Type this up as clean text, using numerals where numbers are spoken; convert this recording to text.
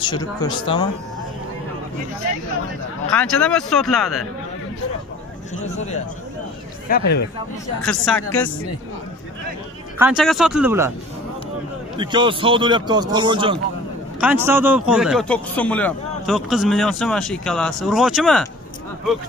Tushirib ko'rsataman. Qanchadan bo'lsa sotiladi? Shuni so'rayapsiz. 48. Qanchaga sotildi bular? Ikkovi savdo bo'lyapti hozir, polvonjon. Qancha savdo bo'lib qoldi? Ikkovi 9 so'm bo'lyapti. 9 million so'm mana shu ikkalasi. Urg'ochimi?